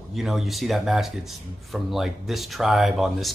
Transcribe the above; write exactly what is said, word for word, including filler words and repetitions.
You know, you see that mask, it's from like this tribe on this.